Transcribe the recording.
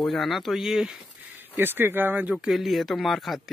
हो जाना, तो ये इसके कारण जो केली है तो मार खाती।